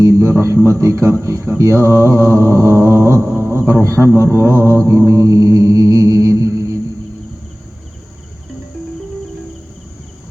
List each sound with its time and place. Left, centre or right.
0.0 s mantra: right